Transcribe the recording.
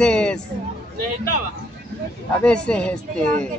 A veces.